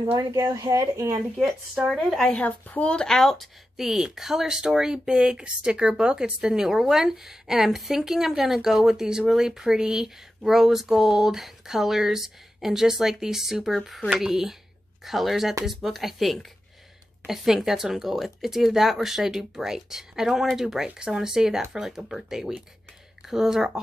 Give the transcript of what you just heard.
I'm going to go ahead and get started. I have pulled out the Colorstori Big Sticker Book. It's the newer one, and I'm thinking I'm going to go with these really pretty rose gold colors and just like these super pretty colors at this book. I think that's what I'm going with. It's either that or should I do bright? I don't want to do bright because I want to save that for like a birthday week, because those are